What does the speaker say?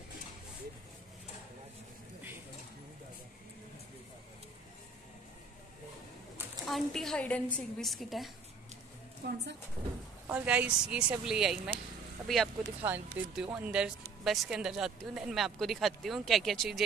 Aunty hide and seek biscuit है। कौन सा? और गाइस ये सब ले आई मैं, अभी आपको दिखा देती हूँ अंदर, बस के अंदर जाती हूँ, then मैं आपको दिखाती हूँ क्या क्या चीज़ें।